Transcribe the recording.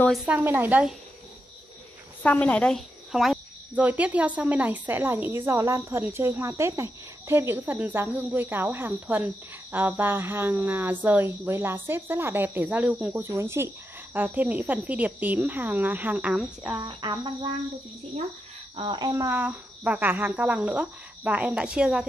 Rồi sang bên này đây. Sang bên này đây, Hồng Anh. Rồi tiếp theo sang bên này sẽ là những cái giò lan thuần chơi hoa Tết này, thêm những phần dáng hương đuôi cáo hàng thuần và hàng rời với lá xếp rất là đẹp để giao lưu cùng cô chú anh chị. Thêm những phần phi điệp tím, hàng ám Văn Giang cô chú anh chị nhé. Em và cả hàng Cao Bằng nữa. Và em đã chia ra.